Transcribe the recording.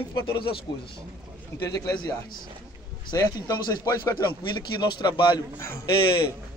Para todas as coisas, em termos de Eclesiastes. Certo? Então vocês podem ficar tranquilos que nosso trabalho é.